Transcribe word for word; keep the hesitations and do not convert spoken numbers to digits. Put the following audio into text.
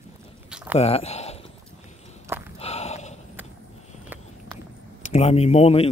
That. When I mean mowing